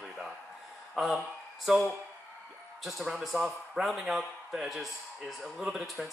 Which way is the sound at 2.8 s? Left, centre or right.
Centre.